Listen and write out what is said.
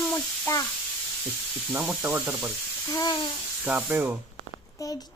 मोटा। इतना मोटा वाटर पार्क? हाँ। कहाँ पे हो?